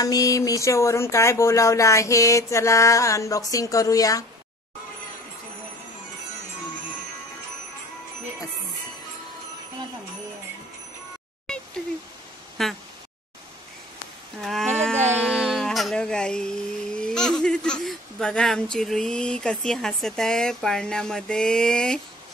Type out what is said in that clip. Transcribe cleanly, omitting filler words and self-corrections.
आम्ही मीशोवरून काय बोलावलं आहे, चला अनबॉक्सिंग करूया. हा, हॅलो गाईज, बघा आमची रुई कशी हसत आहे पाळण्यामध्ये.